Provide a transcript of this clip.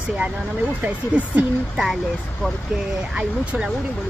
Sea, no me gusta decir sin tales, porque hay mucho laburo involucrado.